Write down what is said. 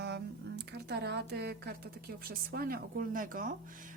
Karta rady, karta takiego przesłania ogólnego.